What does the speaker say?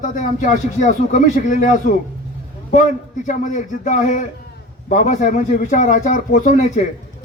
ते आमची अशिक्षित असू, कमी शिकलेले असू, पण तिच्यामध्ये एक जिद्द आहे बाबासाहेबांचे विचार आचार पोचवण्याचे.